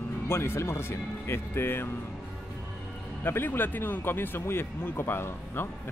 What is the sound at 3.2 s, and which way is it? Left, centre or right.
Speech, left.